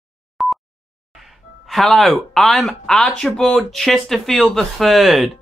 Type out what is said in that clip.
Hello, I'm Archibald Chesterfield III.